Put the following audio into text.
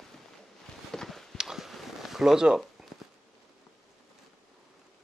클로즈업.